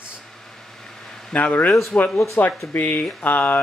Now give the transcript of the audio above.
Now there is what looks like to be